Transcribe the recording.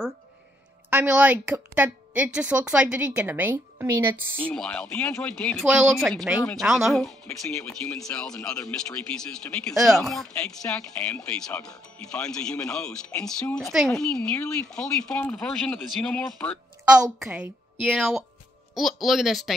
I mean, like, that, it just looks like the Deacon to me. I mean, it's... Meanwhile, the android David That's what it looks like to me. I don't know. Mixing it with human cells and other mystery pieces to make a xenomorph egg sac and facehugger. He finds a human host, and soon a tiny, nearly fully formed version of the xenomorph bird. Okay, you know, look at this thing.